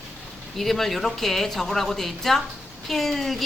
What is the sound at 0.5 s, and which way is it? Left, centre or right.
A woman's voice, centre.